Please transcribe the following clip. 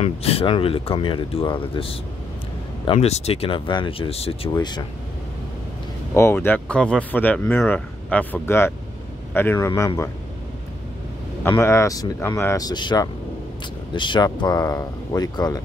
I don't really come here to do all of this. I'm just taking advantage of the situation. Oh, that cover for that mirror, I forgot. I didn't remember. I'm gonna ask the shop, what do you call it?